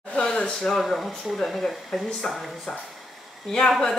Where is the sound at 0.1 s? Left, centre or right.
Centre.